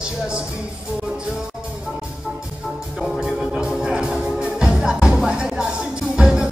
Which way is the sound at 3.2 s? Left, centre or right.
Centre.